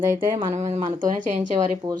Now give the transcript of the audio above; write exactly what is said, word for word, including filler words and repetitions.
అయితే మనం మనతోనే చేయించేవారు ఈ పూజ.